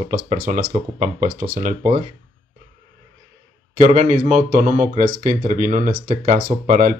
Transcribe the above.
Otras personas que ocupan puestos en el poder. ¿Qué organismo autónomo crees que intervino en este caso para el